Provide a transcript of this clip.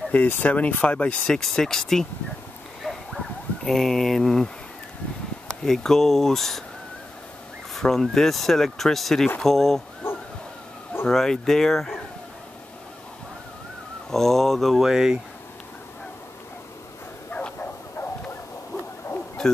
Is 75 by 660, and it goes from this electricity pole right there all the way to